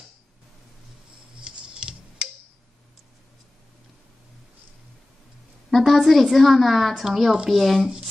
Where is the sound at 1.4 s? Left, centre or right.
Centre.